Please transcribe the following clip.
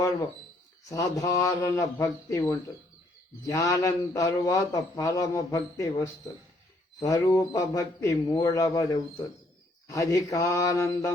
పూర్వం సాధారణ భక్తి ఉంటుంది. జ్ఞానం తరువాత పరమ భక్తి వస్తుంది. స్వరూప భక్తి మూడవది అవుతుంది. అధికానందం.